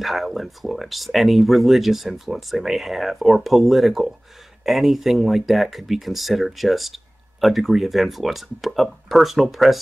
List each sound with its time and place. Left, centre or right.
0.0 s speech: centre